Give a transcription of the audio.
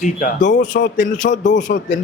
ٹھیک آ۔ 200 300 200 300۔